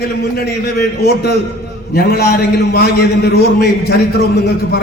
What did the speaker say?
മുന്നണിയുടെ വോട്ട് ഞങ്ങൾ ആരെങ്കിലും വാങ്ങിയതിന്റെ ഒരു ഓർമ്മയും ചരിത്രവും നിങ്ങൾക്ക്.